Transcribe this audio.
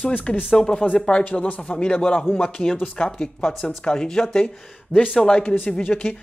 Sua inscrição para fazer parte da nossa família agora rumo a 500k, porque 400k a gente já tem. Deixe seu like nesse vídeo aqui.